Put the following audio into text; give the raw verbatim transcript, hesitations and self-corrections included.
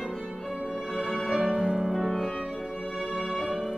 (no speech)